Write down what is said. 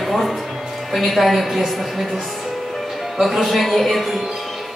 Рекорд по метанию пресных медуз. В окружении этой.